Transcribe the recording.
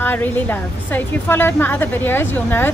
I really love. So if you followed my other videos, you'll know